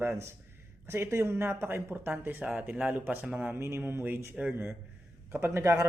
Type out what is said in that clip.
Kasi ito yung napaka-importante sa atin, lalo pa sa mga minimum wage earner. Kapag nagkakaroon